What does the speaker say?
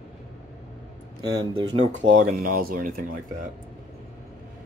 And there's no clog in the nozzle or anything like that.